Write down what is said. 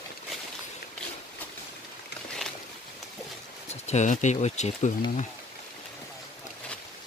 Chờ cái ôi chế bữa nó.